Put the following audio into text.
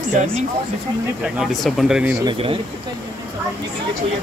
நான் டிஸ்டர்ப் பண்ணுறேன்னு நினைக்கிறேன்.